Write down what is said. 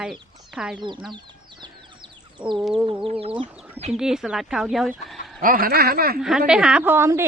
ถ่ายรูปนำ โอ้ อินดี้สลัดคราวเดียว เอาหันมาหันมา หันไปหาพอมันดิ